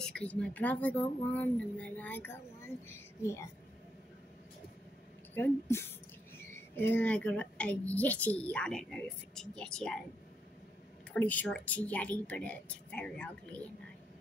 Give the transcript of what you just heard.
Because my brother got one and then I got one. Yeah. Good. And then I got a Yeti. I don't know if it's a Yeti. I'm pretty sure it's a Yeti, but it's very ugly and I